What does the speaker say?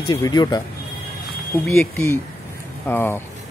যে ভিডিওটা খুবই একটি